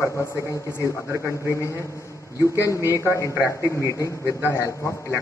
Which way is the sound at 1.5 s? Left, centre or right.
Left.